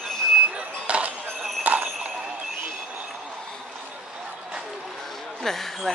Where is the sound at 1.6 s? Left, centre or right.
Right.